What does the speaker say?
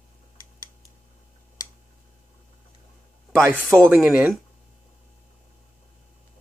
By folding it in.